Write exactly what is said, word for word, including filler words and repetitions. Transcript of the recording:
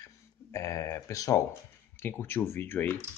É, pessoal, quem curtiu o vídeo aí,